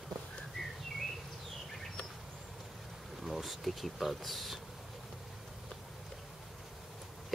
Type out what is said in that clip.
More sticky buds.